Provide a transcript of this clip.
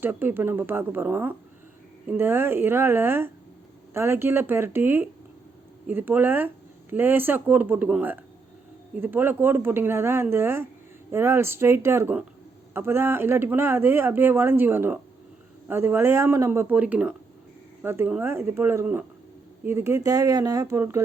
Step இப்போ நம்ம பார்க்க போகிறோம். இந்த இறாலை தலைக்கீழே பெரட்டி இது போல் லேசாக கோடு போட்டுக்கோங்க. இது போல் கோடு போட்டிங்கன்னா தான் இந்த இறால் ஸ்ட்ரைட்டாக இருக்கும். அப்போ தான், இல்லாட்டி போனால் அது அப்படியே வளைஞ்சி வந்துடும். அது வளையாமல் நம்ம பொரிக்கணும். பார்த்துக்கோங்க, இது போல் இருக்கணும். இதுக்கு தேவையான பொருட்கள்.